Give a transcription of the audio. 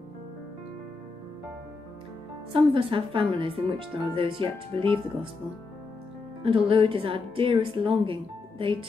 Some of us have families in which there are those yet to believe the gospel, and although it is our dearest longing that they